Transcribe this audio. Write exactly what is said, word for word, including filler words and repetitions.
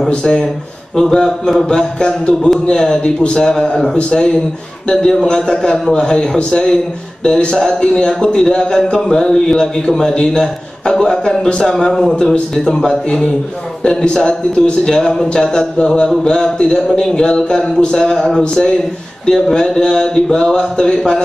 Husain. Rubab merebahkan tubuhnya di pusara Al-Husain dan dia mengatakan, wahai Husain, dari saat ini aku tidak akan kembali lagi ke Madinah, aku akan bersamamu terus di tempat ini. Dan di saat itu sejarah mencatat bahwa Rubab tidak meninggalkan pusara Al-Husain. Dia berada di bawah terik panas.